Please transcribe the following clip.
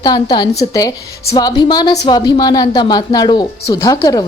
ಅಂತ ಅನ್ಸುತ್ತೆ. ಸ್ವಾಭಿಮಾನ ಸ್ವಾಭಿಮಾನ ಅಂತ ಮಾತನಾಡೋ ಸುಧಾಕರ್.